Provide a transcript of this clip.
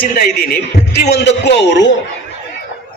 ಇದ್ದೀನಿ. ಪ್ರತಿಯೊಂದಕ್ಕೂ ಅವರು.